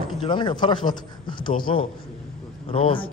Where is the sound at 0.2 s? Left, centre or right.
Centre.